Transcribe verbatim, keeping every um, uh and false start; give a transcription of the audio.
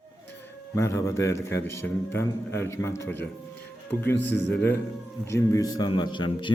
Merhaba değerli kardeşlerim, ben Ercüment Hoca. Bugün sizlere cin büyüsünü anlatacağım. Cin